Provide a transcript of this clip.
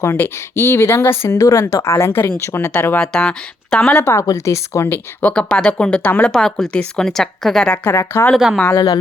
ఈ విధంగా సింధూరంతో అలంకరించుకున్న తర్వాత తమలపాకులు తీసుకోండి. ఒక 11 తమలపాకులు తీసుకొని చక్కగా రకరకాలుగా మాలలు.